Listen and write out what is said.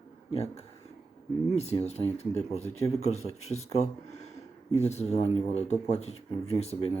Jak nic nie zostanie w tym depozycie, wykorzystać wszystko i zdecydowanie wolę dopłacić, wziąć sobie na